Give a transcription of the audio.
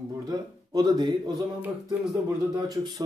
Burada. O da değil. O zaman baktığımızda burada daha çok.